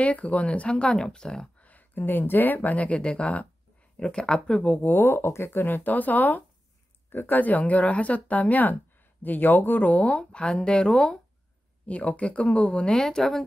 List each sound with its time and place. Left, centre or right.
0.0 s speech: left
1.0 s a woman's voice: centre
1.6 s speech: left
4.0 s speech: centre
4.7 s speech: left
5.0 s speech: left
5.9 s speech: left
11.8 s speech: left
12.9 s a woman's voice: centre